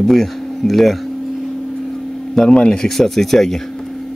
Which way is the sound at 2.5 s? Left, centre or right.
Centre.